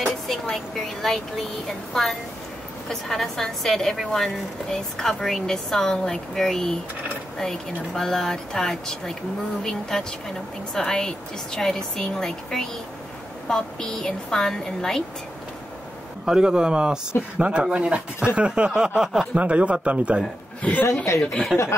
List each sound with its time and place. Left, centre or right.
0.0 s music: centre
1.0 s a woman's voice: centre
16.3 s speech: centre
21.2 s speech: centre